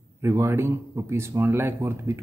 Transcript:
Rewarding rupees 1 lakh worth.